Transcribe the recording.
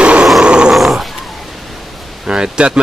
Alright, deathmatch.